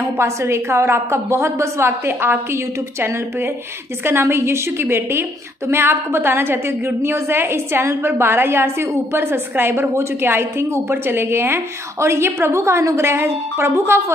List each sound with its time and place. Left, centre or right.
0.2 s a woman's voice: right